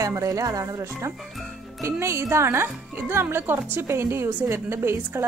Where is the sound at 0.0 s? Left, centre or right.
Right.